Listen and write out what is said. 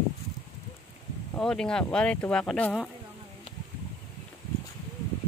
Oh, di nga, warai tuva ko doho.